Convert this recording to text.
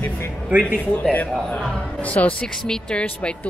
20 footer. So 6 meters by 2.